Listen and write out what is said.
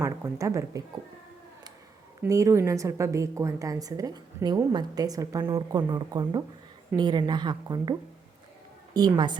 ಮಾಡ್ಕೊತಾ ಬರಬೇಕು. ನೀರು ಇನ್ನೊಂದು ಸ್ವಲ್ಪ ಬೇಕು ಅಂತ ಅನಿಸಿದ್ರೆ ನೀವು ಮತ್ತೆ ಸ್ವಲ್ಪ ನೋಡ್ಕೊಂಡು ನೋಡಿಕೊಂಡು ನೀರನ್ನು ಹಾಕ್ಕೊಂಡು ಈ ಮಸಾಲೆ.